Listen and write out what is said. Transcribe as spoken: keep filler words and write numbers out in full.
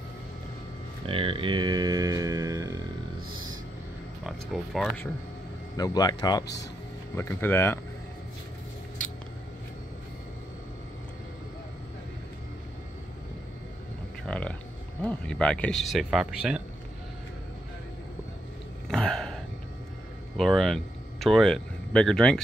There is lots of Old Forester. No black tops. Looking for that. I'll try to, oh, you buy a case, you save five percent. Laura and Troy at Baker Drinks.